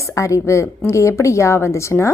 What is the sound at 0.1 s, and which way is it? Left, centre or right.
A woman's voice, left.